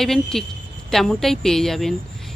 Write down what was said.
ঠিক তেমনটাই পেয়ে যাবেন।